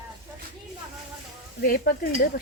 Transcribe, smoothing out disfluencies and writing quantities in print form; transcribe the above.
വേപ്പൊക്കെ ഉണ്ട്.